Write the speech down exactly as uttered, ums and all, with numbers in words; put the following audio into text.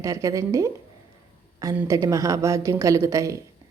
అంటారు కదండి, అంతటి మహాభాగ్యం కలుగుతాయి.